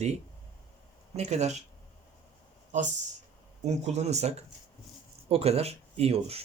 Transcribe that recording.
Ne kadar az un kullanırsak o kadar iyi olur.